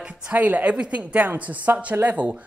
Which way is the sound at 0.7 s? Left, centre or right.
Right.